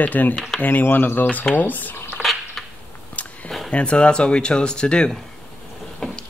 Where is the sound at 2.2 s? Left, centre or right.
Centre.